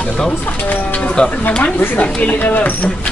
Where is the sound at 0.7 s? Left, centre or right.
Left.